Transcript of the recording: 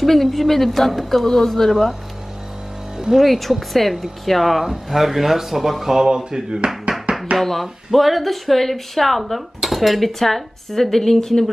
Şu benim tatlı kavanozlarıma. Burayı çok sevdik ya. Her gün her sabah kahvaltı ediyoruz. Yalan. Bu arada şöyle bir şey aldım. Şöyle bir tel. Size de linkini